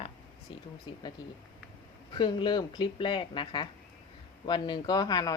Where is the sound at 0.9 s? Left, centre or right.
Centre.